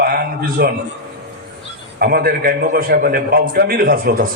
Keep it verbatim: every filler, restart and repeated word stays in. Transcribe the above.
বান পিছন, আমাদের গ্রাম্য ভাষায় বলে বাউটামির খাসলত আছে।